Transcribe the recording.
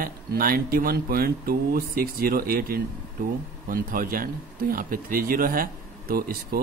91.2608 into 1000, तो यहाँ पे 30 है तो इसको।